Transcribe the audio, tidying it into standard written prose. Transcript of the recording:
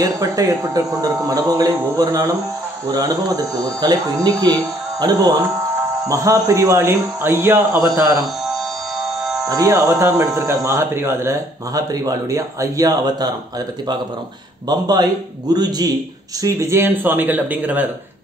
ஏற்பட்டு கொண்டிருக்கும் அனுபவங்களை ஒவ்வொரு நாளும் ஒரு அனுபவம், அதற்கு ஒரு தலைப்பு. இன்னைக்கு அனுபவம் மகாபெரிவாளின் ஐயா அவதாரம். நிறைய அவதாரம் எடுத்திருக்கார் மகாபெரிவாதில். மகாபெரிவாளுடைய ஐயா அவதாரம், அதை பற்றி பார்க்க போகிறோம். பம்பாய் குருஜி ஸ்ரீ விஜயன் சுவாமிகள் அப்படிங்கிறவர்.